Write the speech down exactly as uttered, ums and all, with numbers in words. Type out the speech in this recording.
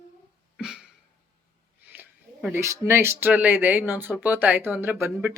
ನೋಡಿ, ಇಷ್ಟನ್ನ ಇಷ್ಟರಲ್ಲೇ ಇದೆ. ಇನ್ನೊಂದು ಸ್ವಲ್ಪ ಹೊತ್ತು ಆಯ್ತು ಅಂದ್ರೆ ಬಂದ್ಬಿಟ್ಟು.